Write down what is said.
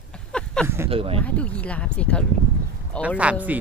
ถือไหม ว้ายดูยีราฟสิเขาโอ้ ตั้ง3-4